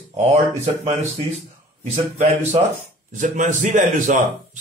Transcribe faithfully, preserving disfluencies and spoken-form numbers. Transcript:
All Z minus C, Z values are, Z minus Z values are.